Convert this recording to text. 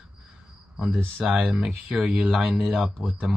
On this side, and make sure you line it up with the